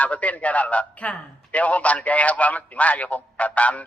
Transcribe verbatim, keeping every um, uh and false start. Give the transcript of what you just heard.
เปอร์เซ็นต์แค่นั้นล่ะ ค่ะ เดี๋ยวผมมั่นใจครับว่ามันสิมาอยู่ผมก็ตาม